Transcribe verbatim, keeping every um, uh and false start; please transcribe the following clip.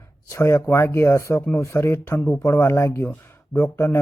છ એક વાગ્યે અશોકનું શરીર ઠંડુ પડવા લાગ્યું. ડૉક્ટરને.